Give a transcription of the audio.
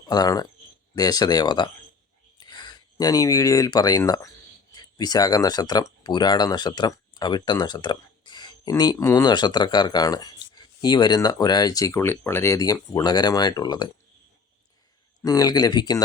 അതാണ് ദേശദേവത. ഞാൻ ഈ വീഡിയോയിൽ പറയുന്ന വിശാഖ നക്ഷത്രം, പൂരാട നക്ഷത്രം, അവിട്ട നക്ഷത്രം എന്നീ 3 നക്ഷത്രക്കാർക്കാണ് ഈ വരുന്ന ഒരാഴ്ചയ്ക്കുള്ളിൽ വളരെയധികം ഗുണകരമായിട്ടുള്ളത്. നിങ്ങൾക്ക് ലഭിക്കുന്ന.